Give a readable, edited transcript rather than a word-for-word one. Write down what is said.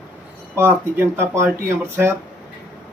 Bharatiya Janata party Amritsar.